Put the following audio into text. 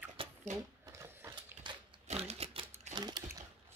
4, 5, 6.